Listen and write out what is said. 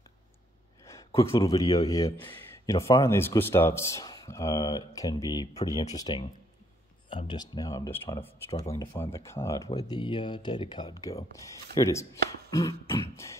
Quick little video here. You know, firing these Gustavs can be pretty interesting. I'm just struggling to find the card. Where'd the data card go? Here it is.